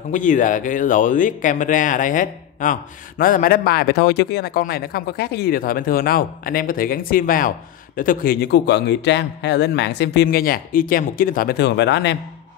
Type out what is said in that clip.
Không có gì là cái lộ liếc camera ở đây hết, không? Nói là máy đánh bài vậy thôi chứ cái con này nó không có khác cái gì điện thoại bình thường đâu. Anh em có thể gắn sim vào để thực hiện những cuộc gọi ngụy trang hay là lên mạng xem phim nghe nhạc y chang một chiếc điện thoại bình thường vậy đó anh em.